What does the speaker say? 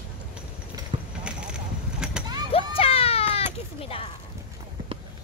도착했습니다.